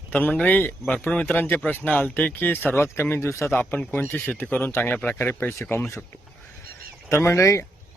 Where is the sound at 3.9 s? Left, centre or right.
Left.